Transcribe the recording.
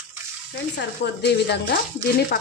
Friends, సరిపోద్ది ఈ విధంగా. దీన్ని.